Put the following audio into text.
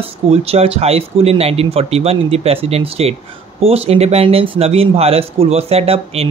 School Church High School in 1941 in the President State. Post-independence, Naveen Bharat School was set up in